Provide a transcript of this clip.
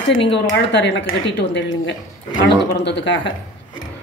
நீங்கள் ஒரு வாழைத்தார் எனக்கு கட்டிட்டு வந்தீங்க ஆனந்த பிறந்ததுக்காக.